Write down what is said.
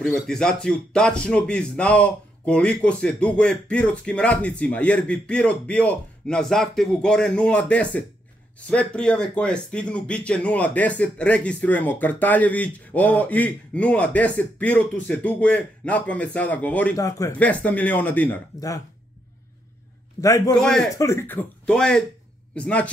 Privatizaciju, tačno bi znao koliko se duguje pirotskim radnicima, jer bi Pirot bio na zahtevu gore 0,10. Sve prijave koje stignu biće 0,10, registrujemo Krtaljević, ovo i 0,10, Pirotu se duguje, na pamet sada govorim, 200 miliona dinara. Da. Daj Bože toliko. To je, znači,